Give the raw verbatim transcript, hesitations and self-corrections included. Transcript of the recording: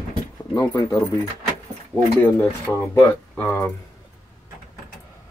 I don't think that'll be, won't be a next time, but um,